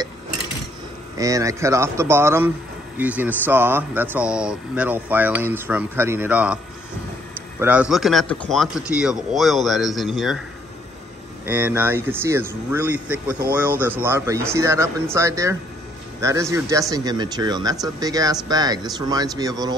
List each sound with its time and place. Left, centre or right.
1.1 s speech: centre
7.6 s speech: centre
11.4 s speech: centre